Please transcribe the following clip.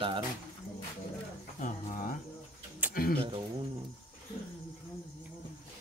Claro. Ajá. Pero uno.